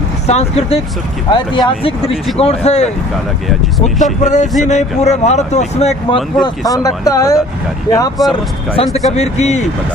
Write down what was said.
सांस्कृतिक ऐतिहासिक दृष्टिकोण से निकाला गया, जिसमें उत्तर प्रदेश ही नहीं पूरे भारतवर्ष में एक महत्वपूर्ण स्थान रखता है। यहाँ पर संत कबीर की।